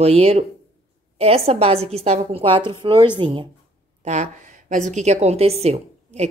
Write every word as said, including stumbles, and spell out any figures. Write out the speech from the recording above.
Banheiro, essa base aqui estava com quatro florzinhas, tá? Mas o que que aconteceu? É